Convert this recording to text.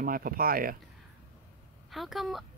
My papaya. How come?